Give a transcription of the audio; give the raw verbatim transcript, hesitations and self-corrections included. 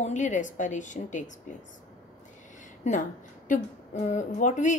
Only respiration takes place. Now, to uh, what we